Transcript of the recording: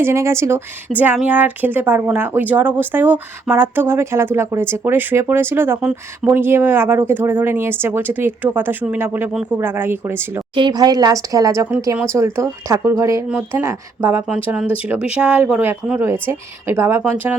জেনে গেছিলো যে আমি আর খেলতে পারবো না। ওই জ্বর অবস্থায়ও মারাত্মকভাবে খেলাধুলা করেছে, করে শুয়ে পড়েছিল। তখন বোন গিয়ে আবার ওকে ধরে ধরে নিয়ে এসছে, বলছে তুই একটুও কথা শুনবি না বলে বোন খুব রাগারাগি করেছিল। সেই ভাইয়ের লাস্ট খেলা, যখন কেমো চলতো, ঠাকুর ঘরের মধ্যে না বাবা পঞ্চানন্দ ছিল, বিশাল বড়, এখনও রয়েছে ওই বাবা পঞ্চানন্দ।